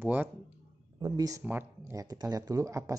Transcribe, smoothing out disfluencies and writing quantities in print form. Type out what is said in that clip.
Buat lebih smart ya, kita lihat dulu apa.